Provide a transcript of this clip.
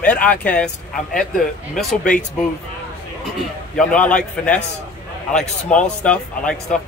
At ICAST, I'm at the Missile Baits booth. Y'all know I like finesse. I like small stuff. I like stuff.